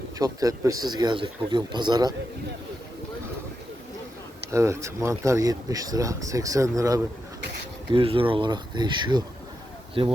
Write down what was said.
Çok tedbirsiz geldik bugün pazara. Evet, mantar 70 lira, 80 lira ve 100 lira olarak değişiyor. Limon.